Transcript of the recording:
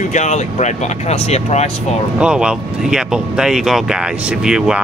Garlic bread, but I can't see a price for them. Oh, well, yeah, but there you go, guys. If you